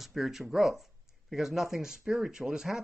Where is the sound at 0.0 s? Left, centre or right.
Centre.